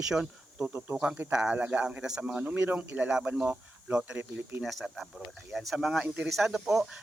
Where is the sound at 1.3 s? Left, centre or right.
Centre.